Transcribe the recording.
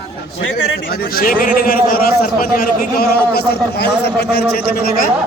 శేఖర్ రెడ్డి గారి గౌరవ సర్పంచ్ గారికి, గౌరవ ఉప సర్పంచ్, మాజీ సర్పంచ్ గారి చేతి మీదుగా.